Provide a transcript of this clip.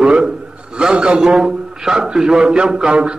Զանգակով շատ դժուարութեամբ կը հանգստանայ։